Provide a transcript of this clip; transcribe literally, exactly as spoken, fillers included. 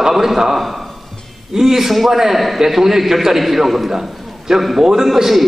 나가버린다. 이 순간에 대통령의 결단이 필요한 겁니다. 즉 모든 것이.